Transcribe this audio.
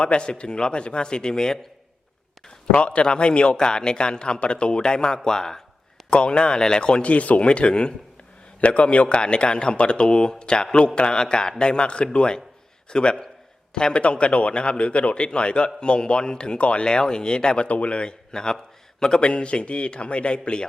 180ถึง185เซนติเมตร เพราะจะทำให้มีโอกาสในการทำประตูได้มากกว่า กองหน้าหลาย ๆ คนที่สูงไม่ถึง แล้วก็มีโอกาสในการทำประตูจากลูกกลางอากาศได้มากขึ้นด้วย คือแบบแทบไม่ต้องกระโดดนะครับ หรือกระโดดนิดหน่อยก็มงบอลถึงก่อนแล้วอย่างนี้ได้ประตูเลยนะครับ มันก็เป็นสิ่งที่ทำให้ได้เปรียบ